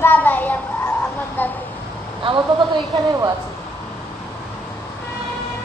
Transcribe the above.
দাদাই, আমার দাদা। আমার বাবা তো এখানেও আছে।